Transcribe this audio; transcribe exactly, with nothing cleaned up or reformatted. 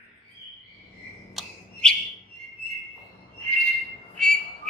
(no speech)